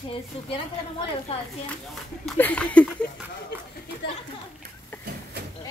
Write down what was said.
Que supieran que de memoria lo estaba diciendo.